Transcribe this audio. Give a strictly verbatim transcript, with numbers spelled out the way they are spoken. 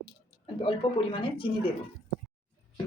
অল্প পরিমাণে চিনি দেব।